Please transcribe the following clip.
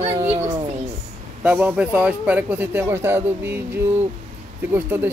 Vocês. Tá bom, pessoal? Espero que vocês tenham gostado do vídeo. Se gostou, deixa